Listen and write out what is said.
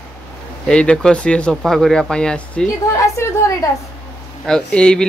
ଏଇ ଦେଖ, ସିଏ ସଫା କରିବା ପାଇଁ ଆସିଛି। ଆସିଲୁ, ଧର ଏଇଟା। ଆଉ ଏଇ।